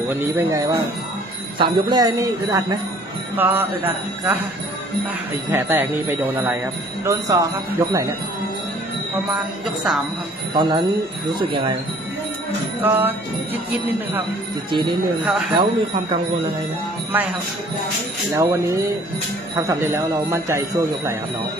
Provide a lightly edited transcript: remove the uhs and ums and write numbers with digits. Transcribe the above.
วันนี้เป็นไงบ้างสามยกแรกนี่อึดอัดไหม ก็อึดอัดครับ ไอ้แผลแตกนี่ไปโดนอะไรครับ โดนศอกครับ ยกไหนเนี่ย ประมาณยก3ครับ ตอนนั้นรู้สึกยังไง ก็จี๊ดๆนิดนึงครับ จี๊ดๆนิดนึง ครับ แล้วมีความกังวลอะไรไหม ไม่ครับ แล้ววันนี้ทำสำเร็จแล้วเรามั่นใจช่วงยกไหนครับน้อง